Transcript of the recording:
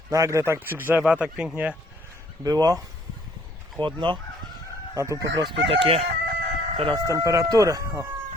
Nagle tak przygrzewa, tak pięknie było. Chłodno. A tu po prostu takie teraz temperatury. O.